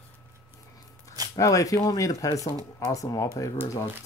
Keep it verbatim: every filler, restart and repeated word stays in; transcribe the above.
By the way, if you want me to post some awesome wallpapers, I'll